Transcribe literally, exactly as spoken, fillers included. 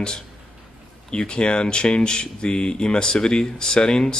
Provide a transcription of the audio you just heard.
You can change the emissivity settings.